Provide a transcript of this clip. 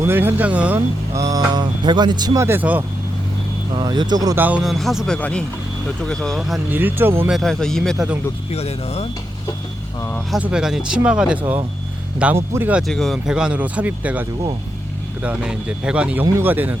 오늘 현장은 배관이 침하돼서 이쪽으로 나오는 하수 배관이 이쪽에서 한 1.5m에서 2m 정도 깊이가 되는 하수 배관이 침하가 돼서 나무 뿌리가 지금 배관으로 삽입돼 가지고 그 다음에 이제 배관이 역류가 되는.